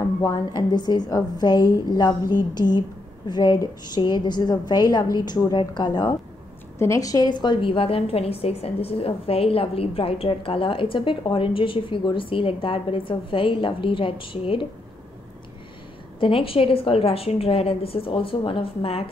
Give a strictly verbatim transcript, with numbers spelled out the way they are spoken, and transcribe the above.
One, and this is a very lovely deep red shade. This is a very lovely true red color. The next shade is called Viva Glam twenty-six, and this is a very lovely bright red color. It's a bit orangish if you go to see like that, but it's a very lovely red shade. The next shade is called Russian Red, and this is also one of MAC's